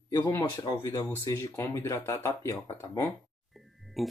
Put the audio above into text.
Eu vou mostrar o vídeo a vocês de como hidratar a tapioca, tá bom?